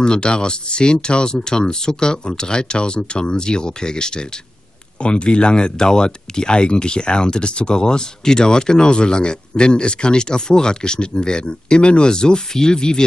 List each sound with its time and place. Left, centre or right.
0.0 s speech: left
5.0 s speech: left